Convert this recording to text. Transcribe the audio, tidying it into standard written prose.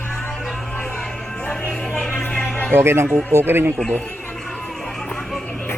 Okay rin yung kubo.